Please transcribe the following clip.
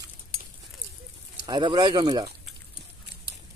ଖାଇବା ପୁରା ଜମିଲା।